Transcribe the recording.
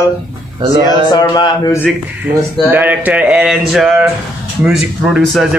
CL Sharma, music director, arranger, music producer.